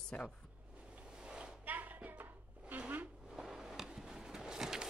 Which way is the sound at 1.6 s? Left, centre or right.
Right.